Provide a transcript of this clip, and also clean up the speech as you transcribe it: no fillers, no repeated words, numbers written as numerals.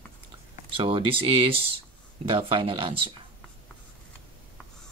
So this is the final answer.